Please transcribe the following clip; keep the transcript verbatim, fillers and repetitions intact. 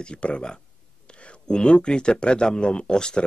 Prva. Umuknite predamnom ostrvo.